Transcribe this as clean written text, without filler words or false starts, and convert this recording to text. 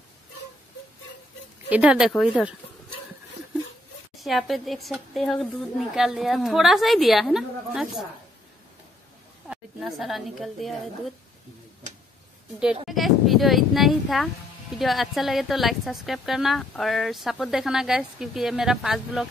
इधर देखो, इधर यहाँ पे देख सकते हो दूध निकाल लिया, थोड़ा सा ही दिया है ना, अच्छा इतना सारा निकाल दिया है दूध। गाइस वीडियो इतना ही था। वीडियो अच्छा लगे तो लाइक सब्सक्राइब करना और सपोर्ट देखना गाइस, क्योंकि ये मेरा फर्स्ट ब्लॉग।